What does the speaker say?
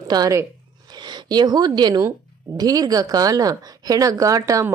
ಯೆಹೂದ್ಯನು ದೀರ್ಘಕಾಲ ಹೆಣಗಾಟ.